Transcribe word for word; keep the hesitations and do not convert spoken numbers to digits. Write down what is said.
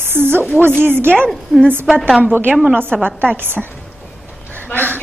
Sizni o'zingizga nisbatan bo'lgan munosabatni aksi.